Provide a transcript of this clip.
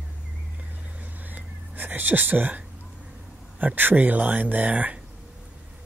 So it's just a tree line there.